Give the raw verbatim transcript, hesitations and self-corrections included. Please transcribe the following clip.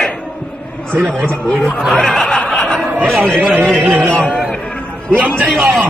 死啦！我侄女都，我又嚟過嚟過嚟過嚟過，林仔喎。